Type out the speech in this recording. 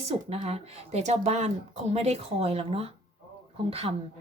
สุกนะคะ แต่เจ้าบ้านคงไม่ได้คอยหรอกเนาะ คงทำ